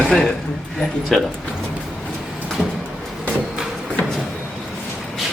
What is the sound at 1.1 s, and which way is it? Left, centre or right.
Speech, centre.